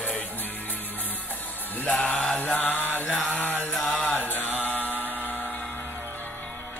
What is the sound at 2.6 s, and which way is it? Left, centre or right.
Music, left.